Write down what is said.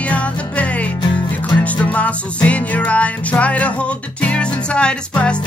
On the bay, you clench the muscles in your eye and try to hold the tears inside. It's plastic.